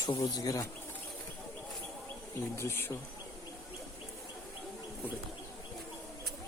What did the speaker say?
সবুজ ঘেরা এই দৃশ্য।